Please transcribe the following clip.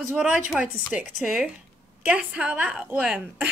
Was what I tried to stick to. Guess how that went?